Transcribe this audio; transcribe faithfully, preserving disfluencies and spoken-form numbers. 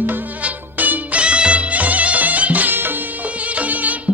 (no speech)